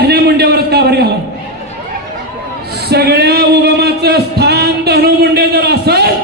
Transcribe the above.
धन्या मुंडेवरच का बरं गेला? सगळ्या उगमाचं स्थान धनु मुंडे जर असेल.